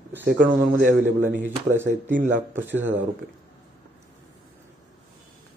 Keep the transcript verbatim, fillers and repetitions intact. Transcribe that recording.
Second ओनरमध्ये available आणि ह्याची price आहे तीन लाख पस्तीस हजार रुपये.